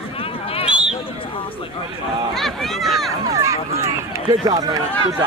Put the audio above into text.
Good job, man. Good job.